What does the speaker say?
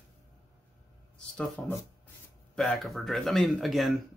Stuff on the back of her dress. I mean, again,